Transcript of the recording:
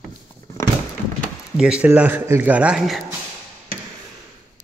Y este es el garaje.